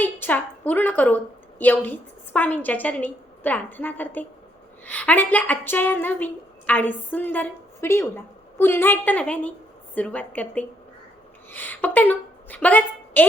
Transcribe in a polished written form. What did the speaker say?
इच्छा पूर्ण करोत एवढीच स्वामींच्या चरणी प्रार्थना करते आणि आपल्या आजच्या या नवीन आणि सुंदर व्हिडिओला पुन्हा एकदा नव्याने सुरुवात करते. भक्तांनो, बघाच.